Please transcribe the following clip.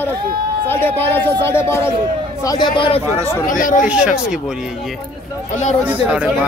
1250, 1250, 1250। 1200 रुपये इस शख्स की बोली है ये। अल्लाह रोजी दे।